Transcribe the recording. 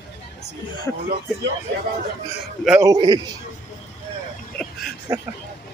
On leur dit là, puis avant. Ah oui.